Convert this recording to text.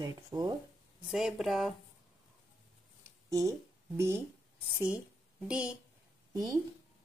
Z for zebra. A, B, C, D, E.